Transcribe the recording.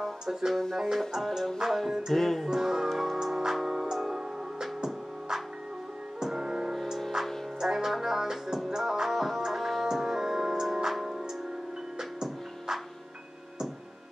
But tonight you are the more beautiful. ใจมันน่าสนอง.